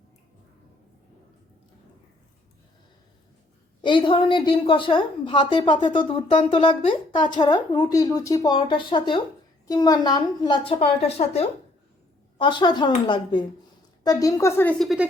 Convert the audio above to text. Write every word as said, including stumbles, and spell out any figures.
এই ধরনের ডিম কষা ভাতের পাতে তো দুর্দান্ত লাগবে, তাছাড়া রুটি, লুচি, পরোটার সাথেও কিংবা নান, লাচ্ছা পরোটার সাথেও অসাধারণ লাগবে। তা ডিম কষা রেসিপিটা।